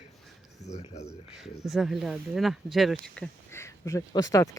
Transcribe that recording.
Заглядає. Заглядує. На, Джерочка. Вже остатки.